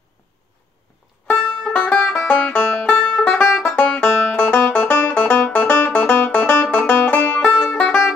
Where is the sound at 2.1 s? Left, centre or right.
Centre.